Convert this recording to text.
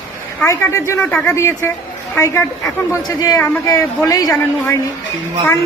I কার্ডের জন্য টাকা দিয়েছে, I card এখন বলছে যে আমাকে বলেই জানানো হয়নি। ফান্ড।